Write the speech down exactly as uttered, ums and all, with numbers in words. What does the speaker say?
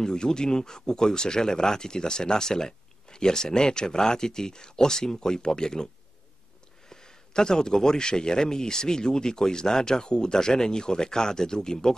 Judinu u koju se žele vratiti da se nasele, jer se neće vratiti osim koji pobjegnu. Tada odgovoriše Jeremiji svi ljudi koji znađahu da žene njihove kade drugim bogovima.